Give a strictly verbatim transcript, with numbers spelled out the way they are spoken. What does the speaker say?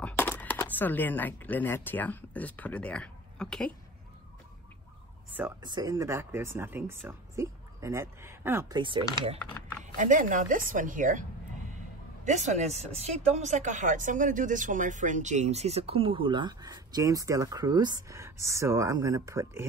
So Lynn, I, Lynette, yeah, I'll just put her there. Okay. So, so in the back there's nothing. So see, Lynette, and I'll place her in here. And then now this one here, this one is shaped almost like a heart. So I'm gonna do this for my friend James. He's a kumu hula, James De La Cruz. So I'm gonna put his